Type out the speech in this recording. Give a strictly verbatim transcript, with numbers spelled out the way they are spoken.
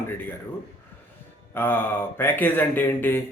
రెడ్డి గారు, ప్యాకేజ్ అంటే ఏంటి?